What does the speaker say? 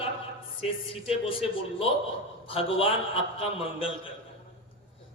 সে সিটে বসে বলল, ভগবান আপকা মঙ্গল করে।